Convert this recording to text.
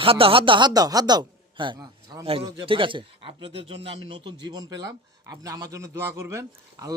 হাত দাও, হাত দাও, হাত দাও, হাত দাও। হ্যাঁ, সালাম করো যে ভাই, ঠিক আছে। আপনাদের জন্য আমি নতুন জীবন পেলাম, আপনি আমার জন্য দোয়া করবেন। আল্লাহ।